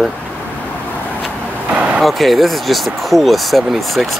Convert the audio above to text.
Okay, this is just the coolest 76